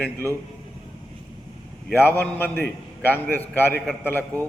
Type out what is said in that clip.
యావన్ మంది కాంగ్రెస్ కార్యకర్తలకు.